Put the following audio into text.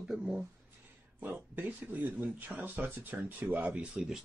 Bit more? Well, basically, when the child starts to turn 2, obviously there's